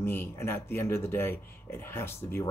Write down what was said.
Me. And at the end of the day, it has to be right.